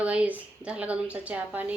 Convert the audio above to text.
Guys, झाला का तुमचा चहा पाणी?